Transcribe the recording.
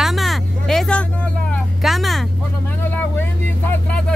Cama, eso. Cama. Por lo menos la Wendy está atrás.